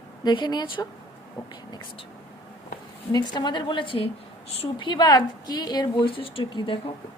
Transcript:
দেখে নিয়েছো? ওকে, নেক্সট আমাদের বলেছে সুফিবাদ কি, এর বৈশিষ্ট্য কি? দেখো।